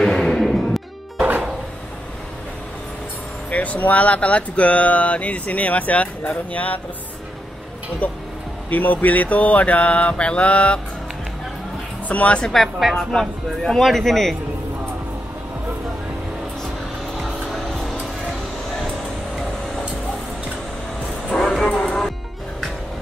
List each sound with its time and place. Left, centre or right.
0.0 s music: centre
3.4 s speech: left
8.0 s speech: left
12.1 s speech: left
12.9 s speech: centre
17.5 s music: centre
21.3 s vehicle: centre
21.8 s music: centre